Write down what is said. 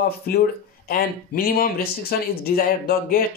Of fluid and minimum restriction is desired, the